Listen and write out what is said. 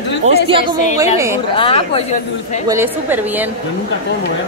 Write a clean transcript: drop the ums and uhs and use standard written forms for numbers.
Hostia, cómo huele. Ah, pues yo el dulce. Huele súper bien. Yo nunca como, ¿eh?